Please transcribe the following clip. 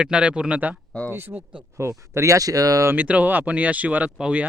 भेटणार आहे पूर्णतः. हो. विषमुक्त. हो, तर या मित्र हो, आपण या शिवारात पाहूया.